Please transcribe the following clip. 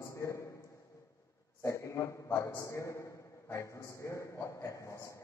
Second one biosphere, hydrosphere और atmosphere.